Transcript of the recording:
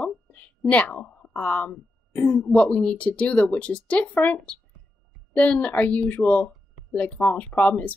Now, what we need to do though, which is different than our usual Lagrange problem, is